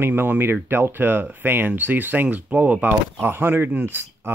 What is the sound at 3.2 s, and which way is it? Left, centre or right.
Speech, right.